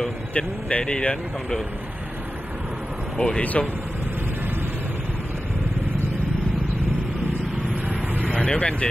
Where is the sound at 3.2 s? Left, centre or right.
Centre.